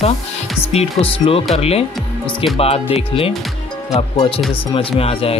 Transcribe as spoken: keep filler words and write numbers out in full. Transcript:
सा स्पीड को स्लो कर लें, उसके बाद देख लें तो आपको अच्छे से समझ में आ जाएगा।